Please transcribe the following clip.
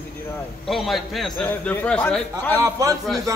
Oh, my pants, they're fresh, right? Pants.